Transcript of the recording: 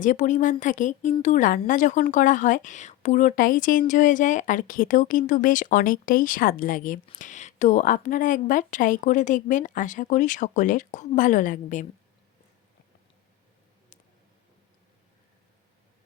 পরিমাণ থাকে, কিন্তু রান্না যখন করা হয় পুরোটাই চেঞ্জ হয়ে যায় আর খেতেও কিন্তু বেশ অনেকটাই স্বাদ লাগে। তো আপনারা একবার ট্রাই করে দেখবেন, আশা করি সকলের খুব ভালো লাগবে।